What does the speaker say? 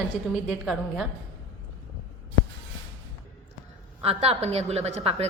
तुम्ही देठ काढून घ्या. आता आपण या गुलाबाच्या पाकळ्या.